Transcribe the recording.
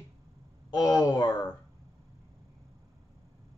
Orr.